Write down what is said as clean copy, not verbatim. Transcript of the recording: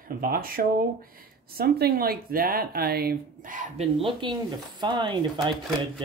Vasho, something like that. I've been looking to find if I could